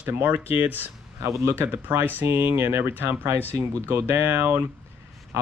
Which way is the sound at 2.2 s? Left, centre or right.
Right.